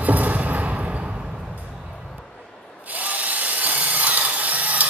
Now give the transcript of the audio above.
(no speech)